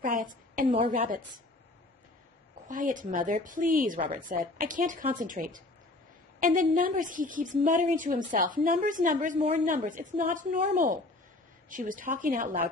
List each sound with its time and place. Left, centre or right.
0.0 s a sound: right
0.6 s a woman's voice: right
2.7 s a woman's voice: right